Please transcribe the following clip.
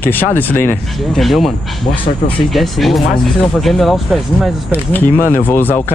Queixada isso daí, né? Entendeu, mano? Boa sorte pra vocês, desce aí. O máximo que vocês vão fazer é melar os pezinhos, mas os pezinhos... Aqui, mano, eu vou usar o